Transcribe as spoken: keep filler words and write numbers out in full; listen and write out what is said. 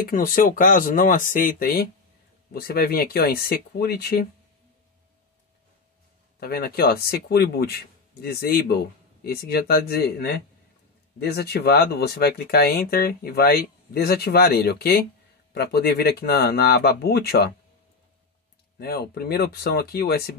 Que no seu caso não aceita aí, você vai vir aqui, ó, em Security. Tá vendo aqui, ó, Secure Boot Disable. Esse aqui já tá, né, desativado. Você vai clicar Enter e vai desativar ele, ok? Para poder vir aqui na, na aba Boot, ó. Né, a primeira opção aqui, U S B.